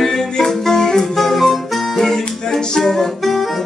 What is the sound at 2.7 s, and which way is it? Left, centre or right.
Music, centre.